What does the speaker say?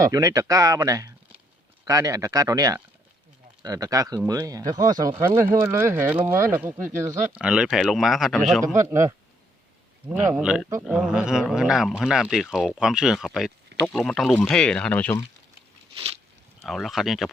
อยู่ในตะกร้าป่ะเนี่ย ตะกร้าเนี่ย ตะกร้าตัวเนี้ย เออ ตะกร้าเครื่องมือเนี่ย แต่ข้อสำคัญนะ คือว่าเลยแผลลงมานะ ก็คือจะซัก เลยแผลลงมาครับท่านผู้ชม เดี๋ยวเขาจะมัดนะ น้ำมัน เลย ตกลงมา หื้อน้ำตี้เขาความชื้นเขาไปตกลงมาตังลุ่มเพ่นะครับท่านผู้ชม เอาละครับ นี่จะ